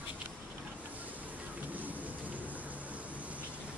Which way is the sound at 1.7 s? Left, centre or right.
Right.